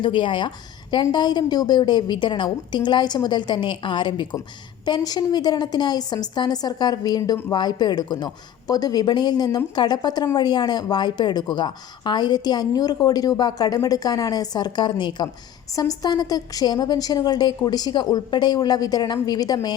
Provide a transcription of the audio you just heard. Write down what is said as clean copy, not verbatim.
തുകയായ 2000 രൂപയുടെ വിതരണവും തിങ്കളാഴ്ച മുതൽ തന്നെ ആരംഭിക്കും. പെൻഷൻ വിതരണത്തിനായി സംസ്ഥാന സർക്കാർ വീണ്ടും വായ്പയെടുക്കുന്നു. പൊതുവിപണിയിൽ നിന്നും കടപ്പത്രം വഴിയാണ് വായ്പ എടുക്കുക. 1500 കോടി രൂപ കടമെടുക്കാനാണ് സർക്കാർ നീക്കം. സംസ്ഥാനത്ത് ക്ഷേമ പെൻഷനുകളുടെ കുടിശ്ശിക ഉൾപ്പെടെയുള്ള വിതരണം വിവിധ.